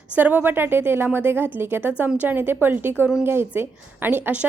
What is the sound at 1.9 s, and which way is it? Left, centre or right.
A woman's voice, centre.